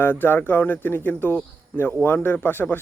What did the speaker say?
যার কারণে তিনি কিন্তু ওয়ানডের পাশাপাশি।